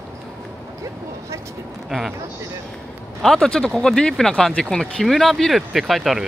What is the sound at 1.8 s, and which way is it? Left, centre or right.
Speech, centre.